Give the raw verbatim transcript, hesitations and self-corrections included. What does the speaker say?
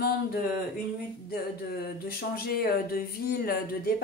De, une, de, de, de changer de ville, de département.